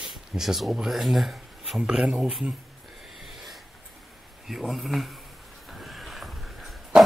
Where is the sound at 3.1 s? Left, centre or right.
Centre.